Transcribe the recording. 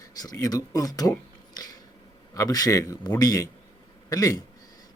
ശ്രീതു, അഭിഷേക് മുടിയൻ അല്ലേ?